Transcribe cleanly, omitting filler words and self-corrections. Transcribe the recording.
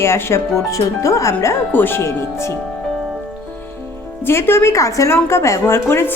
আসা পর্যন্ত আমরা কষিয়ে নিচ্ছি। যেহেতু আমি কাঁচা লঙ্কা ব্যবহার করেছি।